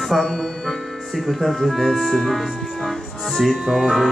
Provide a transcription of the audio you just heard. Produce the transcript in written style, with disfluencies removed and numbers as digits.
Femme, c'est que ta jeunesse s'est envolée.